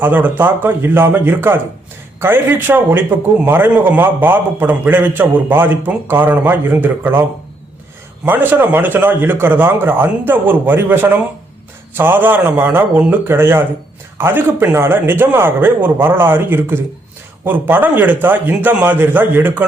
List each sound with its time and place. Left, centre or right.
0.0 s a man's voice: right